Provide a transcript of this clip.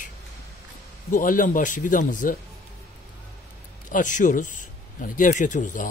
Bu alyan başlı vidamızı açıyoruz. Yani gevşetiyoruz daha.